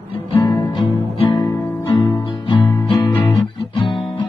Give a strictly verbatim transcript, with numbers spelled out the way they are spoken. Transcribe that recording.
(no speech)